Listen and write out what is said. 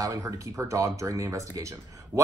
Allowing her to keep her dog during the investigation.